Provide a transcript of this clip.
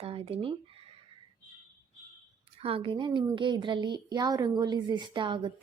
ಇದ್ದೀನಿ. ಹಾಗೆಯೇ ನಿಮಗೆ ಇದರಲ್ಲಿ ಯಾವ ರಂಗೋಲೀಸ್ ಇಷ್ಟ ಆಗುತ್ತೆ.